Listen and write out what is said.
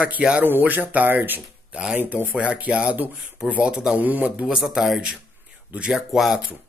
Hackearam hoje à tarde, tá? Então foi hackeado por volta da 1, 2 da tarde, do dia 4.